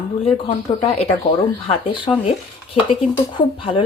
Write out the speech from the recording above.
আমরুলের ঘন্টটা এটা গরম ভাতের সঙ্গে খেতে কিন্তু খুব ভালো।